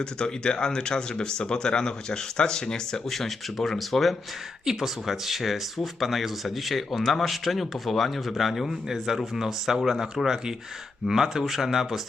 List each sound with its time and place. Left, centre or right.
0.0 s speech: left
3.1 s speech: centre
4.6 s speech: centre